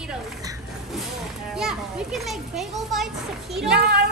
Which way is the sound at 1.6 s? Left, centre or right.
Centre.